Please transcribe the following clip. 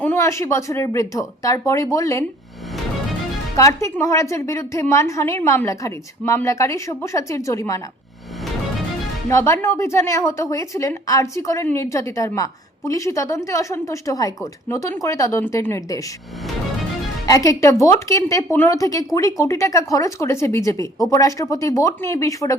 79 বছরের বৃদ্ধ। তারপরে বললেন, কার্তিক মহারাজের বিরুদ্ধে মানহানির মামলা খারিজ, মামলাকারী সব্যসাচীর জরিমানা। নবান্ন অভিযানে আহত হয়েছিলেন আরজিকরের নির্যাতিতার মা। পুলিশি তদন্তে অসন্তুষ্ট হাইকোর্ট, নতুন করে তদন্তের নির্দেশ। এক একটা ভোট কিনতে 15 থেকে 20 কোটি টাকা খরচ করেছে বিজেপি, উপরাষ্ট্রপতি ভোট নিয়ে বিস্ফোরক।